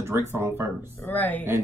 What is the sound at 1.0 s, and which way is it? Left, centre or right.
Speech, left.